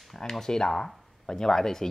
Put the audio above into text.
Ăn con xe đỏ. Và như vậy thì sẽ.